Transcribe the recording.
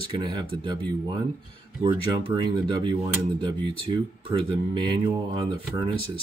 It's going to have the W1. We're jumpering the W1 and the W2. Per the manual on the furnace, it